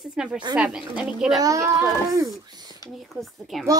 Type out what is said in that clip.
This is number 7. Let me get up and get close. Let me get close to the camera.